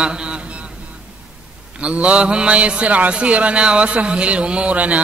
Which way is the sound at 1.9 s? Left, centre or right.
Right.